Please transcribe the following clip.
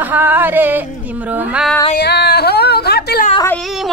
हरे तिम्रो माया हो घटला है।